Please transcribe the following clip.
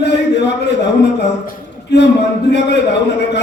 देवाकडे जाऊ नका किंवा मांत्रिकाकडे जाऊ नका.